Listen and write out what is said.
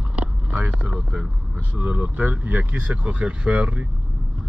Ahí está el hotel. Eso es el hotel. Y aquí se coge el ferry.